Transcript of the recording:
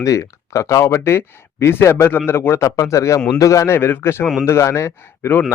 కాబట్టి బీసీ అభ్యర్థులందరూ కూడా తప్పనిసరిగా ముందుగానే వెరిఫికేషన్ ముందుగానే మీరు.